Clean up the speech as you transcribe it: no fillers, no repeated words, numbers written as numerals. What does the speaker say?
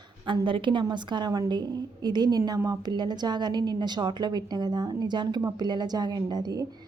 అందరికీ నమస్కారం అండి. ఇది నిన్న మా పిల్లల జాగాని నిన్న షార్ట్లో పెట్టిన కదా, నిజానికి మా పిల్లల జాగా అండి అది.